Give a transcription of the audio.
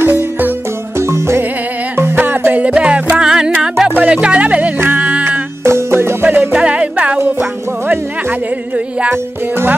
Apele be fana be kole chala bele na. Kole kole chala ba wo fangol ne hallelujah.